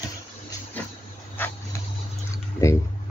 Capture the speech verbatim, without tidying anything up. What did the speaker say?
Đây,